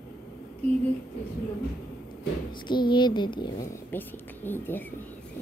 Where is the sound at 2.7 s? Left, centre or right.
Centre.